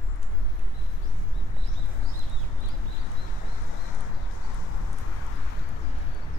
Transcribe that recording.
(no speech)